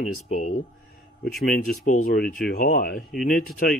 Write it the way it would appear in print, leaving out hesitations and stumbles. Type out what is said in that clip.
This ball, which means your spool's already too high, you need to take